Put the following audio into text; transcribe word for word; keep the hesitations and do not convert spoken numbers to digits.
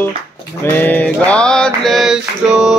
May God bless to.